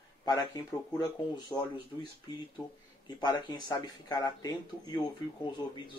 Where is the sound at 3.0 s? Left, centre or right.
Centre.